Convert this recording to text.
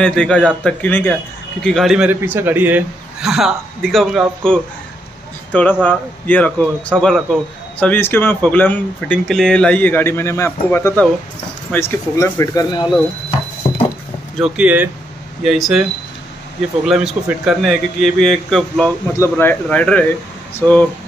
देखा आज तक कि नहीं क्या, क्योंकि गाड़ी मेरे पीछे खड़ी है। दिखाऊंगा आपको, थोड़ा सा ये रखो, सब्र रखो। सभी इसके मैं fog lamp fitting के लिए लाई है गाड़ी मैंने। मैं आपको बताता हूँ, मैं इसके fog lamp fit करने वाला हूँ, जो कि है ये इसे ये फॉग लैम्प इसको फिट करने है, क्योंकि ये भी एक ब्लॉग मतलब राइडर है। सो।